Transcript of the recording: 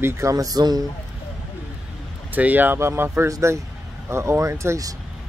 Be coming soon. Tell y'all about my first day of orientation.